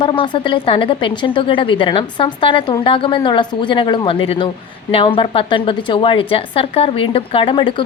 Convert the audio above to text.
മാസത്തിലെ തനത് പെൻഷൻ തുകയുടെ വിതരണം സംസ്ഥാനത്തുണ്ടാകുമെന്നുള്ള സൂചനകളും വന്നിരുന്നു. നവംബർ 19 ചൊവ്വാഴ്ച സർക്കാർ വീണ്ടും കടമെടുക്കുന്നു.